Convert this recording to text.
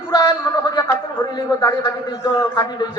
কুরআন মনে করিয়া কাতল করি লইব, দাড়ি কাটি লইতো, কাটি লইছে।